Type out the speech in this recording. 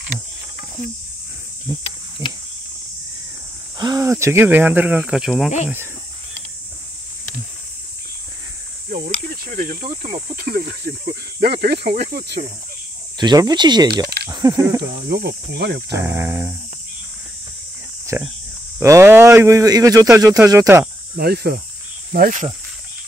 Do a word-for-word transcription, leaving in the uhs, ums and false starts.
아, 저게 왜 안 들어갈까? 조만큼. 야, 우리끼리 치면 이 정도 같으면 붙는 거지. 뭐. 내가 더 이상 왜 붙여? 두 잘 붙이셔야죠. 그러니까, 요거 공간이 없잖아. 아. 자. 어, 이거, 이거, 이거 좋다, 좋다, 좋다. 나이스. 나이스.